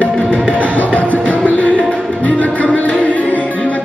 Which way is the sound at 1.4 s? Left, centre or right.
Left.